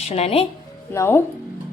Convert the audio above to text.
ತಕ್ಷಣವೇ ನಾವು.